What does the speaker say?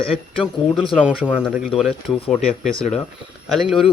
ഏറ്റവും കൂടുതൽ slow motion വേണമെന്നുണ്ടെങ്കിൽ ഇതുപോലെ 240 FPS ഇടുക. അല്ലെങ്കിൽ ഒരു